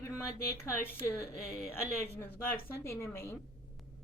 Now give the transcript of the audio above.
Bir maddeye karşı alerjiniz varsa denemeyin.